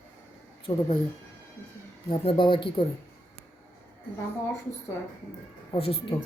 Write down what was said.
ছোট ভাইয়া। আপনার বাবা কি করে? বাবা অসুস্থ এখন। অসুস্থ।